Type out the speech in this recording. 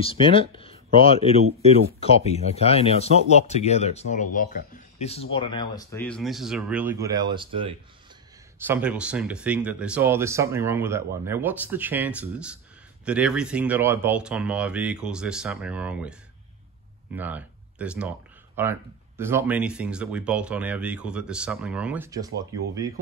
Spin it, right, it'll copy, okay? Now, it's not locked together, it's not a locker. This is what an LSD is, and this is a really good LSD. Some people seem to think that there's something wrong with that one. Now, what's the chances that everything that I bolt on my vehicles, there's something wrong with? No, there's not. There's not many things that we bolt on our vehicle that there's something wrong with, just like your vehicle.